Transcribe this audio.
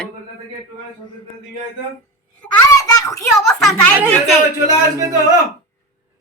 আরে দেখো কি অবস্থা, তাই দিয়েছে। চলে আসবে তো।